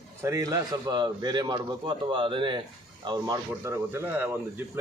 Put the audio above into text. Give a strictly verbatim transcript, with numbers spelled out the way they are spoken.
ಸರಿ ಇಲ್ಲ, ಸ್ವಲ್ಪ ಬೇರೆ ಮಾಡಬೇಕು ಅಥವಾ ಅದನ್ನೇ ಅವ್ರು ಮಾಡಿಕೊಡ್ತಾರೆ ಗೊತ್ತಿಲ್ಲ. ಒಂದು ಜಿಪ್.